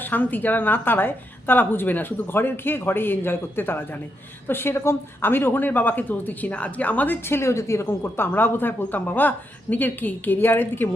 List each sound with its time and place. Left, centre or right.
0.0 s a woman's voice: left